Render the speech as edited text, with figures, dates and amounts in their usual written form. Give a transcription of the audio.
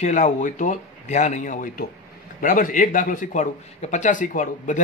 હોય તો ધ્યાન અહીંયા હોય તો બરાબર છે. એક દાખલો શીખવાડું કે 50 શીખવાડું, બધા.